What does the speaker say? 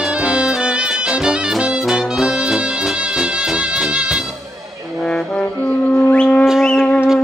(no speech)